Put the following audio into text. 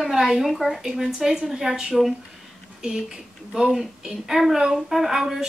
Ben Marije Jonker, ik ben 22 jaar jong. Ik woon in Ermelo bij mijn ouders.